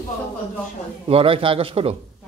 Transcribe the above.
Van rajta ágaskodó?